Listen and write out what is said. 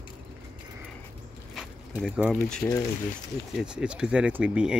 But the garbage here is just, it's pathetically be.